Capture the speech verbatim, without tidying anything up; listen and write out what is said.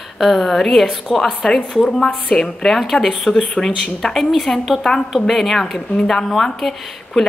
Eh, riesco a stare in forma sempre, anche adesso che sono incinta, e mi sento tanto bene, anche mi danno anche quella